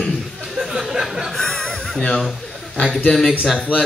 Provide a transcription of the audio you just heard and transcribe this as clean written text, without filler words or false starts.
You know, academics, athletics.